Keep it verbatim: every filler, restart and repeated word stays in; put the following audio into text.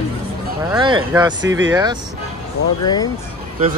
All right, got C V S, Walgreens. There's